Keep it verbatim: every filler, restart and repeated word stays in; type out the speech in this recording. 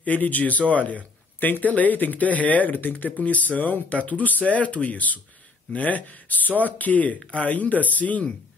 Ele diz, olha, tem que ter lei, tem que ter regra, tem que ter punição, tá tudo certo isso, né? Só que, ainda assim,